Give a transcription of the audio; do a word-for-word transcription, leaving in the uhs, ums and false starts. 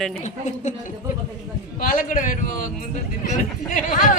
వాళ్ళకు కూడా పెట్టు ముందు తింటారు.